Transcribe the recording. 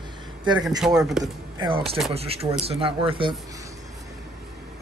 They had a controller, but the analog stick was destroyed, so not worth it.